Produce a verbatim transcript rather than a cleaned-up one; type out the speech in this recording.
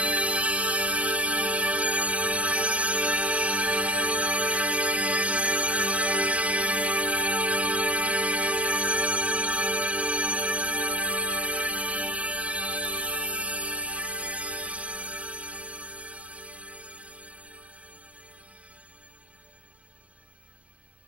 (no speech)